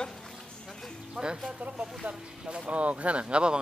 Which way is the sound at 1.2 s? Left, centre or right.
Centre.